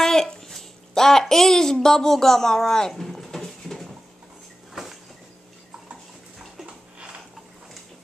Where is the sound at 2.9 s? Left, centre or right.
Centre.